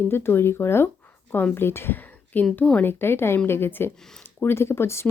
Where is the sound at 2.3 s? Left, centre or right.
Left.